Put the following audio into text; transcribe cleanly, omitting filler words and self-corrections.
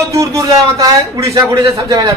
दूर दूर जाता है, उड़ीसा उड़ीसा सब जगह जाता है।